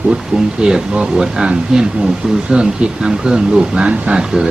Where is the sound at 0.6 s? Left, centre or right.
Centre.